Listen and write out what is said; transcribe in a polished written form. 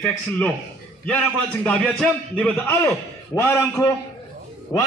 Defection law. Iarangko an·ching dabiachim, indiba da·alo uarangko.